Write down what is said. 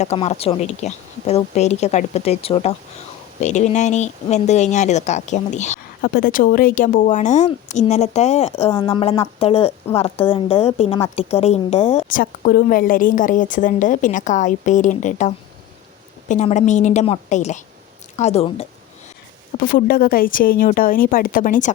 ഒക്കെ മറച്ചുകൊണ്ടിരിക്കുക. അപ്പോൾ ഇത് ഉപ്പേരിക്കൊക്കെ അടുപ്പത്ത് വെച്ചു കേട്ടോ. ഉപ്പേരി പിന്നെ ഇനി വെന്ത് കഴിഞ്ഞാൽ ഇതൊക്കെ ആക്കിയാൽ മതി. അപ്പോൾ ഇത് ചോറ് കഴിക്കാൻ പോവാണ്. ഇന്നലത്തെ നമ്മളെ നത്തൾ വറുത്തതുണ്ട്, പിന്നെ മത്തിക്കറി ഉണ്ട്, ചക്കക്കുരുവും വെള്ളരിയും കറി വെച്ചതുണ്ട്, പിന്നെ കായുപ്പേരി ഉണ്ട് കേട്ടോ. പിന്നെ നമ്മുടെ മീനിന്റെ മുട്ടയില്ലേ അതുമുണ്ട്. അപ്പോൾ ഫുഡൊക്കെ കഴിച്ച് കഴിഞ്ഞു കേട്ടോ. ഇനിയിപ്പോൾ അടുത്ത പണി.